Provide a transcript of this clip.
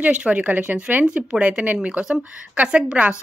Just for you collections. Friends, ఇప్పుడైతే నేను మీకోసం కసక్ బ్రాస్.